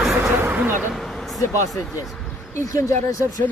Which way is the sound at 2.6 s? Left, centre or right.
Left.